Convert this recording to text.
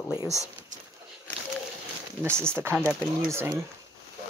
Leaves. And this is the kind I've been using.